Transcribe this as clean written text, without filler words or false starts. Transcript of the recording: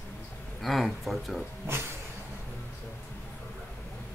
I'm fucked up.